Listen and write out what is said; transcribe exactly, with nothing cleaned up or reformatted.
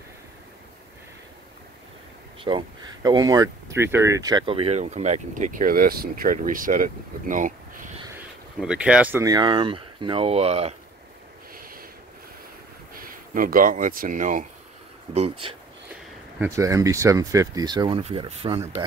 So got one more three thirty to check over here, then we'll come back and take care of this and try to reset it with no, with a cast on the arm, no, uh, no gauntlets and no boots. That's a M B seven fifty, so I wonder if we got a front or back.